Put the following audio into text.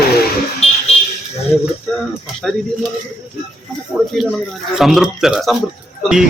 ഞാൻ ഇവിടുത്തെ ഭക്ഷണ രീതി എന്ന് പറയുന്നത് നല്ല ക്വാളിറ്റിയിലാണ്. സംതൃപ്തരാ. സംതൃപ്തി. ഈ.